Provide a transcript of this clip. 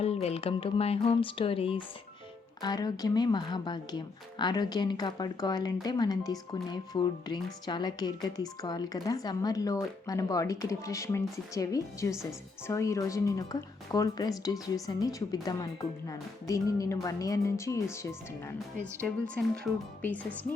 Welcome to my home stories. ఆరోగ్యమే మహాభాగ్యం. ఆరోగ్యాన్ని కాపాడుకోవాలంటే మనం తీసుకునే ఫుడ్, డ్రింక్స్ చాలా కేర్గా తీసుకోవాలి కదా. సమ్మర్లో మన బాడీకి రిఫ్రెష్మెంట్స్ ఇచ్చేవి జ్యూసెస్. సో ఈరోజు నేను ఒక cold pressed juice అని చూపిద్దాం అనుకుంటున్నాను. దీన్ని నేను 1 ఇయర్ నుంచి యూస్ చేస్తున్నాను. Vegetables and fruit పీసెస్ని.